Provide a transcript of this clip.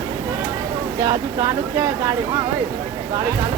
કે હજુ ચાલુ જ છે ગાડી. હા ભાઈ, ગાડી ચાલુ.